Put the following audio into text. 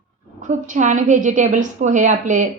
खूप छान व्हेजिटेबल्स पोहे आपले.